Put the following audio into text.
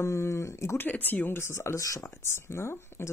Gute Erziehung, das ist alles Schweiz. Ne?